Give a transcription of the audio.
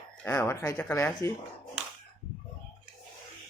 วัดไข้จักรแล้สิ